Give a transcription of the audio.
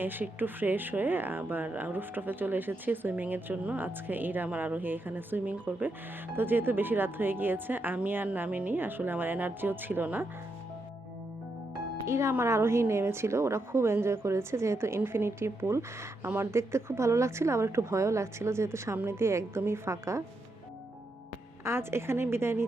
এসে একটু ফ্রেশ হয়ে আবার রুফটপে চলে এসেছি সুইমিংয়ের জন্য। আজকে ইরা আমার আরোহী এখানে সুইমিং করবে। তো যেহেতু বেশি রাত হয়ে গিয়েছে আমি আর নামিনি, আসলে আমার এনার্জিও ছিল না। ইরা আমার আরোহী নেমেছিল, ওরা খুব এনজয় করেছে। যেহেতু ইনফিনিটি পুল, আমার দেখতে খুব ভালো লাগছিল, আবার একটু ভয়ও লাগছিল যেহেতু সামনে দিয়ে একদমই ফাঁকা। আজ এখানে বিদায়।